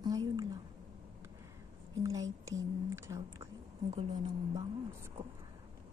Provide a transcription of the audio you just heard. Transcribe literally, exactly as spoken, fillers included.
Ngayon lang. Enlighten Cloud Cream. Ang gulo ng bangs ko.